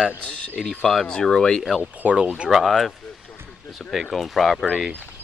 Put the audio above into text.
At 8508 El Portal Drive. It's a bank-owned property.